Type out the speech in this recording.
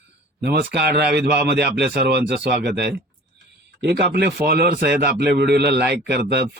नमस्कार, रावीत भावामध्ये आपल्या सर्वांचं स्वागत आहे. एक आपले फॉलोअर्स आहेत, आपल्या व्हिडिओला लाईक करतात.